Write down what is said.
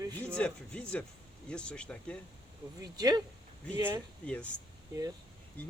Widzew, Widzew, jest coś takie? Widzie? Widzew jest. Jest. I